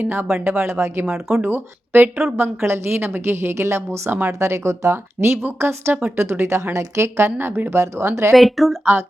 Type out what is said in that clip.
ಬಂಡವಾಳವಾಗಿ ಮಾಡಿಕೊಂಡು ಪೆಟ್ರೋಲ್ ಬಂಕ್ಗಳಲ್ಲಿ ನಮಗೆ ಹೇಗೆಲ್ಲ ಮೋಸ ಮಾಡ್ತಾರೆ ಗೊತ್ತಾ? ನೀವು ಕಷ್ಟಪಟ್ಟು ದುಡಿದ ಹಣಕ್ಕೆ ಕನ್ನ ಬೀಳಬಾರ್ದು ಅಂದ್ರೆ ಪೆಟ್ರೋಲ್.